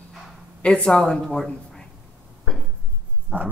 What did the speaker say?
It's all important, Frank. Not.